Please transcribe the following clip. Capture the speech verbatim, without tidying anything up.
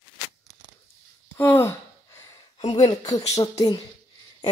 Oh, I'm gonna cook something.